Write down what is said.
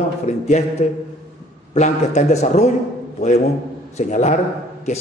Frente a este plan que está en desarrollo, podemos señalar que